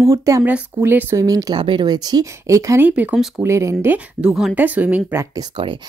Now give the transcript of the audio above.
মুহূর্তে আমরা স্কুলের সুইমিং ক্লাবে রয়েছি। এখানেই পেখম স্কুলের এন্ডে 2 ঘন্টা সুইমিং প্র্যাকটিস করে।